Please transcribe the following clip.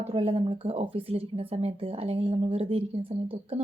മാത്രമല്ല, നമ്മൾക്ക് ഓഫീസിലിരിക്കുന്ന സമയത്ത് അല്ലെങ്കിൽ നമ്മൾ വെറുതെ ഇരിക്കുന്ന സമയത്തൊക്കെ.